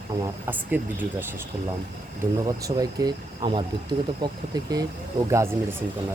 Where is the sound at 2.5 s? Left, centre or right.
Centre.